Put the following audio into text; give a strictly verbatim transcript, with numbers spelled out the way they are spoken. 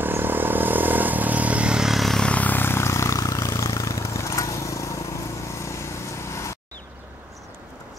(no speech)